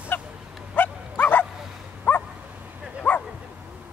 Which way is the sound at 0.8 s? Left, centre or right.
Left.